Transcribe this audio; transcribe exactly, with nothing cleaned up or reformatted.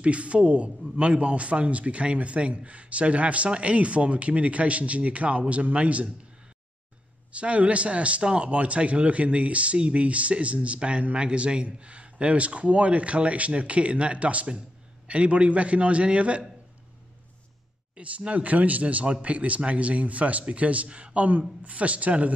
Before mobile phones became a thing. So to have some any form of communications in your car was amazing. So let's uh, start by taking a look in the C B Citizens Band magazine. There is quite a collection of kit in that dustbin. Anybody recognise any of it? It's no coincidence I picked this magazine first, because on first turn of the